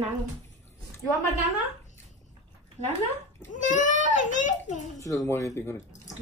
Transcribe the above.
You want banana? Banana? She doesn't want anything, honey.